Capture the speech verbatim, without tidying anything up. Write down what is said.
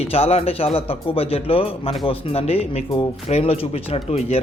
చాలా అంటే చాలా తక్కువ బడ్జెట్లో మనకు వస్తుందండి. మీకు ఫ్రేమ్లో చూపించినట్టు.